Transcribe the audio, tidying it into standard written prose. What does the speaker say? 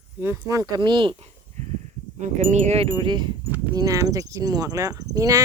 ม่อนกะมี่ ม่อนกะมี่เอ้ย ดูดิ มีนามันจะกินหมวกแล้ว มีนา